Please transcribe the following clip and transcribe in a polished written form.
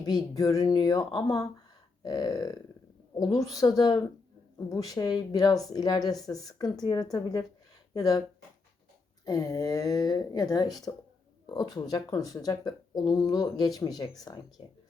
Gibi görünüyor ama olursa da bu şey biraz ileride size sıkıntı yaratabilir ya da işte oturulacak, konuşulacak ve olumlu geçmeyecek sanki.